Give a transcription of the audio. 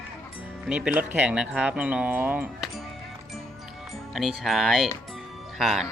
นี่เป็นรถแข่งนะครับน้องๆ อันนี้ใช้ ถ่าน